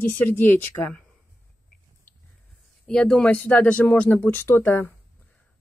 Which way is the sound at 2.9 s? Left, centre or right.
Centre.